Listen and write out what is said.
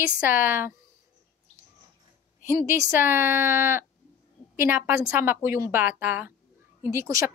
Hindi sa pinapasama ko yung bata. Hindi ko siya.